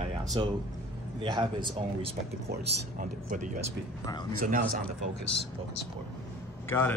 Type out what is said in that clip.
Yeah. So they have its own respective ports for the USB. All right, so now it's on the focus port. Got it.